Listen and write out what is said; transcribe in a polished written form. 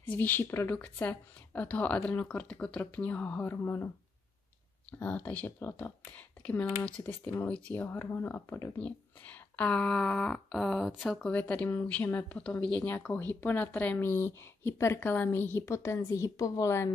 Zvýší produkce toho adrenokortikotropního hormonu. Takže bylo to taky melanocyty stimulujícího hormonu a podobně. A celkově tady můžeme potom vidět nějakou hyponatremii, hyperkalemii, hypotenzi, hypovolémii.